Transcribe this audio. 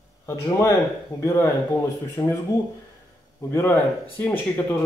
Отжимаем, убираем полностью всю мезгу, убираем семечки, которые